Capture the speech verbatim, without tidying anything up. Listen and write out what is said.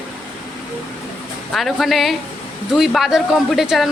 আর ওখানে দুই বাদর কম্পিউটার চালানো।